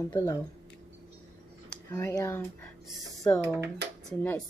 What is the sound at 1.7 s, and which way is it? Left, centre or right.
Speech, centre.